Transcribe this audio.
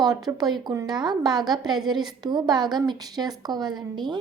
Water పోయకుండా బాగా pressure ఇస్తూ బాగా మిక్స్ చేసుకోవాలండి.